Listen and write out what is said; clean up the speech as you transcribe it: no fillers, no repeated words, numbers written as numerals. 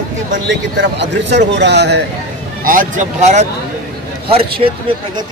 बनने की तरफ अग्रसर हो रहा है, आज जब भारत हर क्षेत्र में प्रगति।